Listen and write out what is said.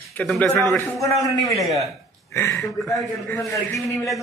क्या तुम प्लेसमेंट तुमको नौकरी नहीं मिलेगा। तुम कितना भी करो, तुम्हें लड़की भी नहीं मिलेगा।